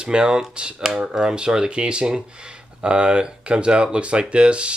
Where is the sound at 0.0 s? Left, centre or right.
Centre.